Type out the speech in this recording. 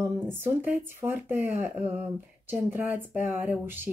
Sunteți foarte centrați pe a reuși.